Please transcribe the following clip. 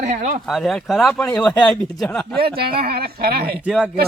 હેડો. અરે યાર, ખરા પણ એવા આ બે જણા. બે જણા હારા ખરા હે. જેવા.